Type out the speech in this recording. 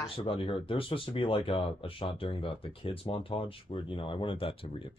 I'm so glad to hear it. There's supposed to be like a shot during the kids montage where, you know, I wanted that to reappear.